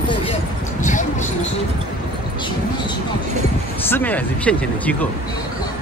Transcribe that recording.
受骗，财物损失，请立即报警。四面也是骗钱的机构。